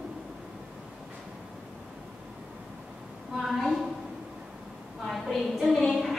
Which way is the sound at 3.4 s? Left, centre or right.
Centre.